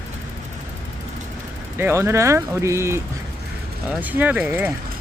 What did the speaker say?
네, 오늘은 우리 신협의